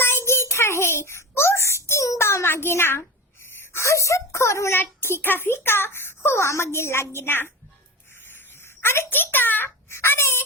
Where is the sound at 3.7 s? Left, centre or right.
Left.